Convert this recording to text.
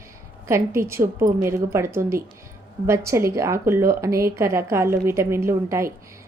కంటి చూపు మెరుగుపడుతుంది. బచ్చలి ఆకుల్లో అనేక రకాల విటమిన్లు ఉంటాయి.